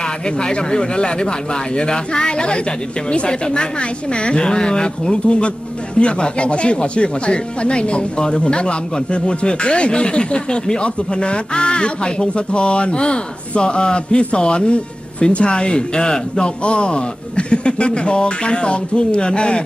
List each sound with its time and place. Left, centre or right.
0.4 s speech: left